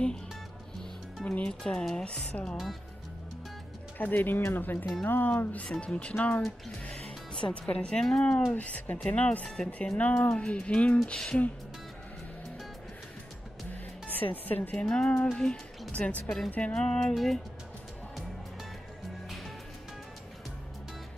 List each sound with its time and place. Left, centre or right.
1.2 s speech: left
1.6 s speech: centre
2.5 s speech: centre
4.0 s speech: left
5.7 s speech: centre
6.8 s music: centre
8.5 s speech: left
14.0 s a woman's voice: left
14.8 s speech: centre
16.7 s speech: centre
17.1 s speech: centre
19.2 s music: centre